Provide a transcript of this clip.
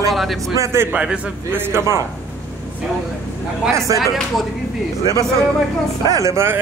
Experimenta aí, pai, vê se fica bom. A qualidade é boa, tem que ver. Lembra só. É, lembra.